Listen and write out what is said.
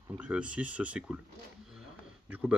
Donc 6, c'est cool. Du coup, bah,